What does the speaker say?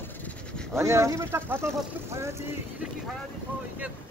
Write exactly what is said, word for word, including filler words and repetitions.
아니야. 힘을 딱 받아서 쭉 가야지. 이렇게 가야지 더 이게.